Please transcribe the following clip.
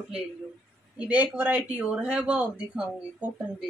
ले लियो। ये एक वैरायटी और है, वो और दिखाऊंगी कॉटन बेस।